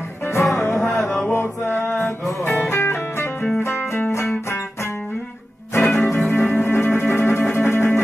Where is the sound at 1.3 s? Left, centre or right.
Left.